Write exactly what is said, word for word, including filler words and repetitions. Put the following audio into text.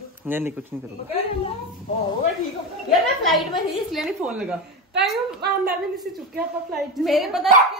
नहीं नहीं कुछ नहीं करूँगा। ओ मैं ठीक हूँ यार, मैं फ्लाइट में थी इसलिए नहीं फोन लगा। टाइम मैं भी नहीं चुके आप फ्लाइट। मेरे पता।